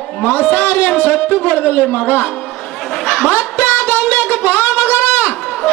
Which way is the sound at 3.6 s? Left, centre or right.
Left.